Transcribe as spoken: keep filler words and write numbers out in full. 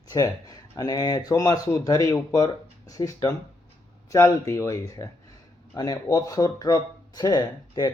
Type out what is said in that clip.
છે અને ચોમાસું ધરી ઉપર સિસ્ટમ ચાલતી હોય છે અને ઓફશોર ટ્રફ છે તે.